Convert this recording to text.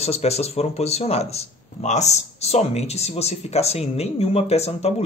Essas peças foram posicionadas. Mas somente se você ficar sem nenhuma peça no tabuleiro.